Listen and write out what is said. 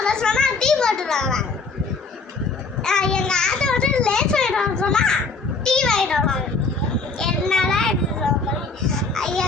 சொன்னா டீ போட்டுருவாங்க. எங்க ஆத்தா வந்து லேஸ் வாங்கிட்டு வர சொன்னா டீ வாங்கிட்டு வருவாங்க. என்னடா இது சொல்றது? ஐயா.